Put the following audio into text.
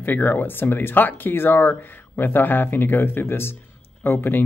Figure out what some of these hotkeys are without having to go through this opening.